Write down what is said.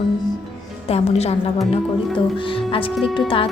তেমনই রান্নাবান্না করি। তো আজকের একটু।